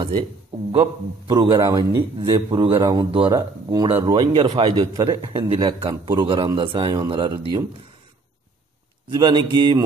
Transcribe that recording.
Mazé uggúa program ainní, ze programor duara guñça Ruáingar faida óit fare, héndilla ekkán program dase añí onoráre diyum. Zibá niki